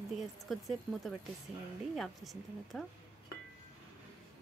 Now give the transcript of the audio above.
కొద్దిసేపు మూత పెట్టేసేయండి. ఆఫ్ చేసిన తర్వాత.